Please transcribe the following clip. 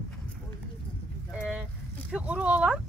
İpi kuru olan.